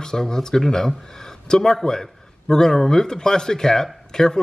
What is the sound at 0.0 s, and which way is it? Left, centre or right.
Speech, centre.